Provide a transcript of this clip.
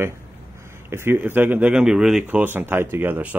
If they're gonna be really close and tight together. So.